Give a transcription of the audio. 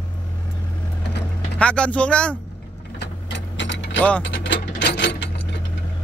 Hạ cần xuống đã.